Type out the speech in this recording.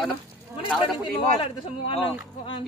Muna yung mawala dito sa mua ng kuan.